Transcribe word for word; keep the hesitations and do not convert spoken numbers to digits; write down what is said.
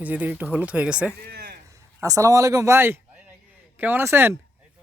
এই যে এদিকে একটু হলুদ হয়ে গেছে। আসসালামু আলাইকুম ভাই, কেমন আছেন?